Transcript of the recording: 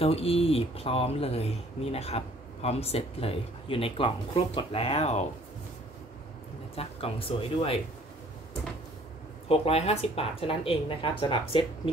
ก้าอี้พร้อมเลยนี่นะครับ พร้อมเซ็ตเลย อยู่ในกล่องครบหมดแล้ว นะจ๊ะกล่องสวยด้วย 650 บาทเท่านั้นเองนะครับสำหรับเซ็ต